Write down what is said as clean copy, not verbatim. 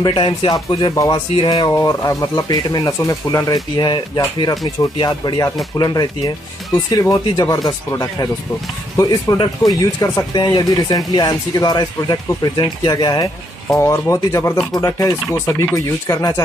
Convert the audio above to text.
लंबे टाइम से आपको जो है बवासीर है और मतलब पेट में नसों में फूलन रहती है या फिर अपनी छोटी आंत बड़ी आंत में फूलन रहती है, तो उसके लिए बहुत ही ज़बरदस्त प्रोडक्ट है दोस्तों। तो इस प्रोडक्ट को यूज कर सकते हैं। ये भी रिसेंटली IMC के द्वारा इस प्रोडक्ट को प्रेजेंट किया गया है और बहुत ही ज़बरदस्त प्रोडक्ट है, इसको सभी को यूज करना चाहिए।